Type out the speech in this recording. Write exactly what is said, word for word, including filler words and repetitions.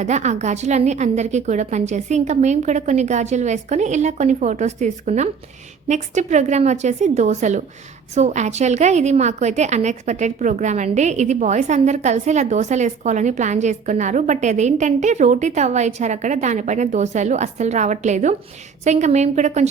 కదా, ఆ గాజులన్నీ అందరికీ కూడా పనిచేసి ఇంకా మేము కూడా కొన్ని గాజులు వేసుకొని ఇలా కొన్ని ఫొటోస్ తీసుకున్నాం. నెక్స్ట్ ప్రోగ్రామ్ వచ్చేసి దోశలు. సో యాక్చువల్గా ఇది మాకు అయితే అన్ఎక్స్పెక్టెడ్ ప్రోగ్రామ్ అండి. ఇది బాయ్స్ అందరు కలిసి ఇలా దోశలు వేసుకోవాలని ప్లాన్ చేసుకున్నారు. బట్ అదేంటంటే రోటీ తవ్వ ఇచ్చారు అక్కడ, దానిపైన దోశలు అస్సలు రావట్లేదు. సో ఇంకా మేము కూడా కొంచెం.